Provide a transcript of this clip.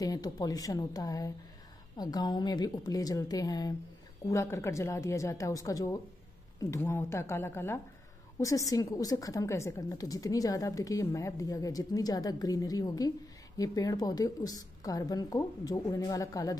हैं तो पॉल्यूशन होता है, गाँव में भी उपले जलते हैं, कूड़ा करकट जला दिया जाता है, उसका जो धुआं होता है काला काला, उसे सिंक, उसे ख़त्म कैसे करना। तो जितनी ज़्यादा आप देखिए ये मैप दिया गया, जितनी ज़्यादा ग्रीनरी होगी, ये पेड़ पौधे उस कार्बन को जो उड़ने वाला काला।